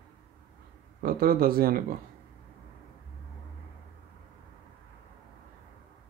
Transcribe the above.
პატარა დაზიანება.